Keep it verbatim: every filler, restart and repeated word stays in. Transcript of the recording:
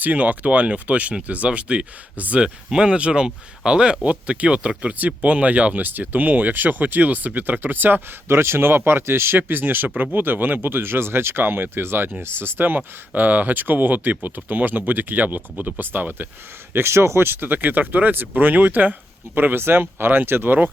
Ціну актуальну вточнити завжди з менеджером, але от такі от тракторці по наявності. Тому, якщо хотіли собі тракторця, до речі, нова партія ще пізніше прибуде, вони будуть вже з гачками йти, задня система е, гачкового типу, тобто можна будь-яке яблуко буде поставити. Якщо хочете такий тракторець, бронюйте, привеземо, гарантія два роки.